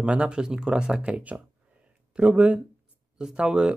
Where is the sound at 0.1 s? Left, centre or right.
Right.